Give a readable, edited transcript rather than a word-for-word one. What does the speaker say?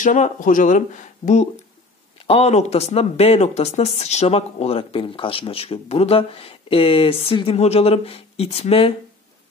Sıçrama hocalarım bu A noktasından B noktasına sıçramak olarak benim karşıma çıkıyor. Bunu da sildim hocalarım. İtme.